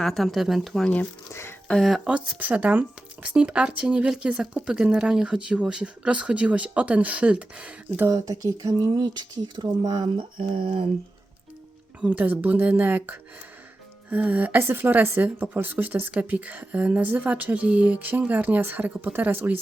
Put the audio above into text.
A tamte ewentualnie odsprzedam. W Snip Arcie niewielkie zakupy, generalnie rozchodziło się o ten szyld do takiej kamieniczki, którą mam. To jest budynek Esy Floresy, po polsku się ten sklepik nazywa, czyli księgarnia z Harry'ego Pottera z ulicy.